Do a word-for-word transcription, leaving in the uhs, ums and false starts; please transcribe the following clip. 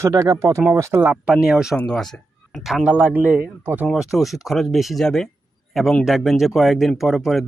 টাকা প্রথম অবস্থা লাভ নেওয়াও সন্দেহ আছে। ঠান্ডা লাগলে প্রথম অবস্থায় ওষুধ খরচ বেশি যাবে এবং দেখবেন যে কয়েকদিন পরে পরে।